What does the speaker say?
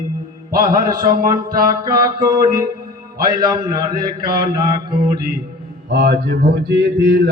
পাহাড় সমান টাকা করি, পাইলাম না রে কানা করি, আজ বুঝি দিলাম।